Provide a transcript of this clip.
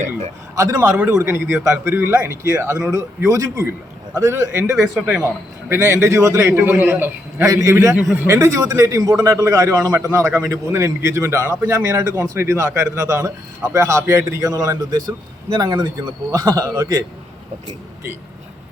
അതിന് മറുപടി കൊടുക്കാൻ എനിക്ക് തീരെ താല്പര്യമില്ല, എനിക്ക് അതിനോട് യോജിപ്പുമില്ല. അതൊരു എന്റെ വേസ്റ്റ് ഓഫ് ടൈമാണ്. പിന്നെ എന്റെ ജീവിതത്തിലെ ഏറ്റവും ഇമ്പോർട്ടന്റ് ആയിട്ടുള്ള കാര്യമാണ് മറ്റന്നാൾ നടക്കാൻ വേണ്ടി പോകുന്ന എൻഗേജ്മെന്റ് ആണ്. അപ്പോൾ ഞാൻ മെയിനായിട്ട് കോൺസെൻട്രേറ്റ് ചെയ്യുന്ന ആ കാര്യത്തിനകത്താണ്. അപ്പോൾ ഹാപ്പി ആയിട്ടിരിക്കുക എന്നുള്ളതാണ് എന്റെ ഉദ്ദേശം. ഞാൻ അങ്ങനെ നിൽക്കുന്നു. അപ്പോൾ ഓക്കെ. ഓക്കെ.